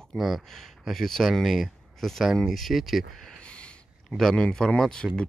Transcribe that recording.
На официальные социальные сети данную информацию.